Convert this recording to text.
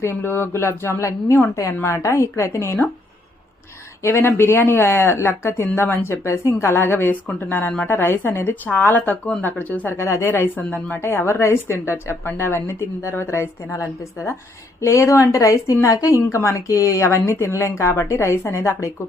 క్రీమ్లు, గులాబ్ జాములు అన్నీ ఉంటాయి అన్నమాట. ఇక్కడైతే నేను ఏవైనా బిర్యానీ లెక్క తిందామని చెప్పేసి ఇంకా అలాగా వేసుకుంటున్నాను అనమాట. రైస్ అనేది చాలా తక్కువ ఉంది అక్కడ, చూసారు కదా, అదే రైస్ ఉందన్నమాట. ఎవరు రైస్ తింటారు చెప్పండి? అవన్నీ తిన్న తర్వాత రైస్ తినాలనిపిస్తుందా? లేదు అంటే రైస్ తిన్నాక ఇంకా మనకి అవన్నీ తినలేం కాబట్టి రైస్ అనేది అక్కడ ఎక్కువ.